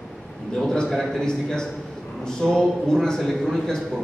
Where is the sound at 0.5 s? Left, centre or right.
Centre.